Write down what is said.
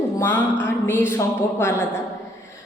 মা আর মেয়ের সম্পর্ক আলাদা।